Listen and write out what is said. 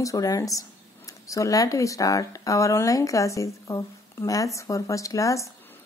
Students, so let we start our online classes of maths for first class.